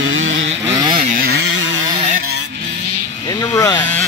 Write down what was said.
In the rut.